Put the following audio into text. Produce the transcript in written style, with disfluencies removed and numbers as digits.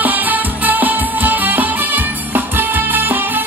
(no speech)